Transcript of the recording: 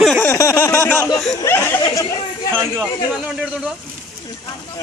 വന്ന വണ്ടി എടുത്തോണ്ട് വാ.